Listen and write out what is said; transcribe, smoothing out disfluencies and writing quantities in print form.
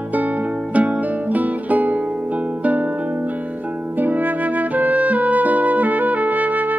(no speech)